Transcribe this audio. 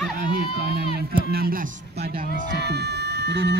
Terakhir perlawanan yang ke-16 Padang 1. Jadi.